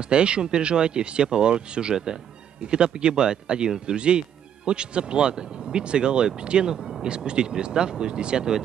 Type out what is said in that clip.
По-настоящему переживаете все повороты сюжета. И когда погибает один из друзей, хочется плакать, биться головой об стену и спустить приставку с 10-го.